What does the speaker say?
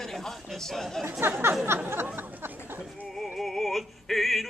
Hot in the sun.